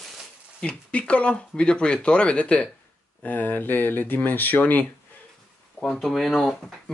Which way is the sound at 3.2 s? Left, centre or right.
Left.